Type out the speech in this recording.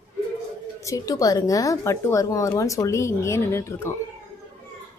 சிட்டு பாருங்க, பட்டு வருவான் வருவான்னு சொல்லி இங்கேயே நின்றுட்டு இருக்கான்.